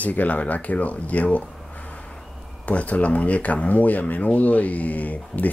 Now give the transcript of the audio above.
Que la verdad que lo llevo puesto en la muñeca muy a menudo y